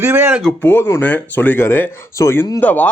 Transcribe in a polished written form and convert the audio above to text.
இதுவே எனக்கு போதும்னு சொல்லியிருக்காரு. ஸோ இந்த